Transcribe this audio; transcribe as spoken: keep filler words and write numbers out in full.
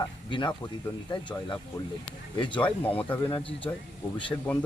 বিনা প্রতিদ্বন্দ্বিতায় জয়লাভ করলেন। এই জয় মমতা ব্যানার্জির জয়, অভিষেক বন্দ্যোপাধ্যায়।